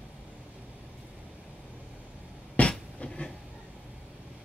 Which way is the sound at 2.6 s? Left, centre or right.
Left.